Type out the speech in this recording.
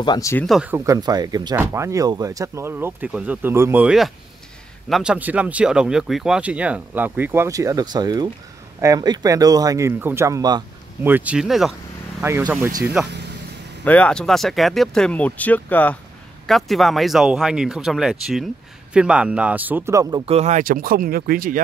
1,9 vạn thôi, không cần phải kiểm tra quá nhiều về chất nó, lốp thì còn rất tương đối mới này. 595 triệu đồng nhé quý cô bác chị nhé, là quý cô bác chị đã được sở hữu em Xpander 2019 này rồi, 2019 rồi. Đây ạ, chúng ta sẽ ké tiếp thêm một chiếc Captiva máy dầu 2009, phiên bản số tự động, động cơ 2.0 nhé quý anh chị nhé.